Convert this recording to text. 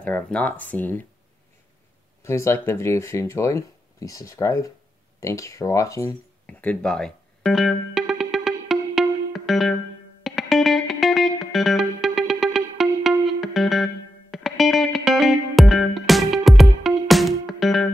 Have not seen. Please like the video if you enjoyed. Please subscribe. Thank you for watching, and goodbye.